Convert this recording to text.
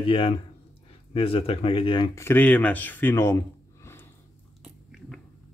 Ilyen, nézzétek meg, egy ilyen krémes, finom.